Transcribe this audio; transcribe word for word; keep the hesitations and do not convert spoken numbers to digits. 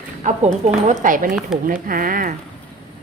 เอาผงปรุงรสใส่ไปในถุงเลยค่ะ